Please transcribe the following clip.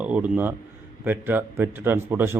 ഓടുന്ന pet transportation.